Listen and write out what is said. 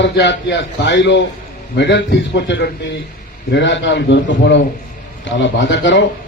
అంతర్జాతీయ స్థాయిలో మెడల్ తీసుకొచ్చేటువంటి క్రీడాకారులు దొరకపోవడం చాలా బాధాకరం.